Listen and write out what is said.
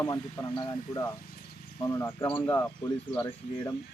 అని చెప్పని అన్నా కానీ కూడా మమ్మల్ని అక్రమంగా పోలీసులు అరెస్ట్ చేయడం.